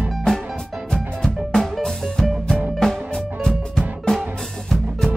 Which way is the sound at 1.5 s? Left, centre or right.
Centre.